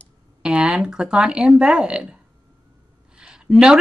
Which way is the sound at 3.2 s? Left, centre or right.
Centre.